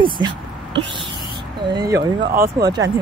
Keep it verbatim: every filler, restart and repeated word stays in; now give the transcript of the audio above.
响。嗯，有一个奥拓暂停。